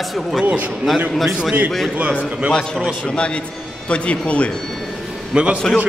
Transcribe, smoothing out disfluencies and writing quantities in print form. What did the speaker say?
Прошу, На сьогодні ви будь ласка, ми вас бачили, що просимо. навіть тоді, коли Ми вас дуже